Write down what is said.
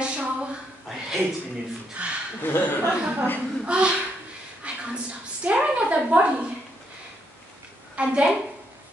Shower. I hate Indian food. Oh, I can't stop staring at that body. And then